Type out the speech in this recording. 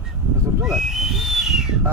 Las tortugas.